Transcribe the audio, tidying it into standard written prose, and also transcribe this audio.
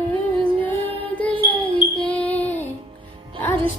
I just.